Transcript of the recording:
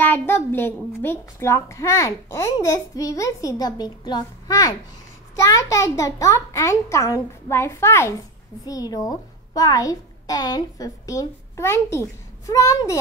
At the big, big clock hand. In this we will see the big clock hand. Start at the top and count by fives. 0, 5, 10, 15, 20. From